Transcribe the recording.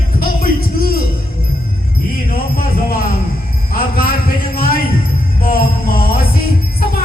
ข้าไม่เชื่อ พี่น้องบ้านสว่าง อาการเป็นยังไง บอกหมอสิ สบ